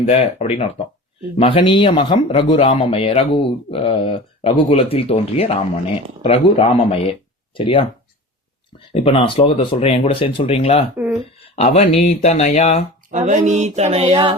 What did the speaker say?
அப்படின்னு அர்த்தம். மகனீய மகம் ரகுராமமயே, ரகுகுலத்தில் தோன்றிய ராமனே, ரகு ராமமயே. சரியா? இப்ப நான் ஸ்லோகத்தை சொல்றேன், என் கூட சேர்ந்து சொல்றீங்களா? அவநீதனயா அவநீதனயா.